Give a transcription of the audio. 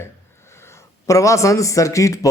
પ્રવાસન સર્કિટ.